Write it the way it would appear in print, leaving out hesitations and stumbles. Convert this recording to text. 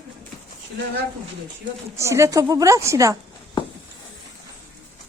Şile ver topu de. Şile topu. Şila topu bırak Şila.